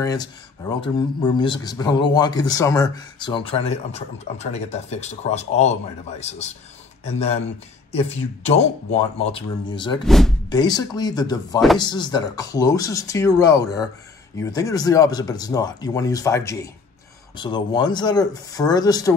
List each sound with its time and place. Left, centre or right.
0.0 s speech: centre
8.5 s speech: centre